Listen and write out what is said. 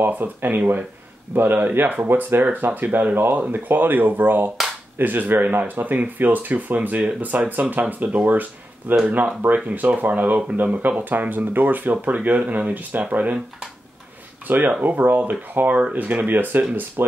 Off of anyway. But yeah, for what's there, it's not too bad at all. And the quality overall is just very nice. Nothing feels too flimsy, besides sometimes the doors that are not breaking so far, and I've opened them a couple times, and the doors feel pretty good, and then they just snap right in. So yeah, overall, the car is going to be a sit and display.